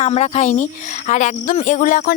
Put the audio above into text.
আমরা খাইনি। আর একদম এগুলো এখন।